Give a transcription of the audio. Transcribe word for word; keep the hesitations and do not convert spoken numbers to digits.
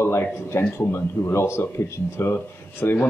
Legged gentlemen who were also pigeon-toed. So they